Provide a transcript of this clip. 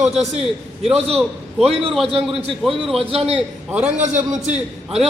వచ్చేసి ఈరోజు కోహినూరు వజ్రం గురించి, కోహినూరు వజ్రాన్ని ఔరంగజేబు నుంచి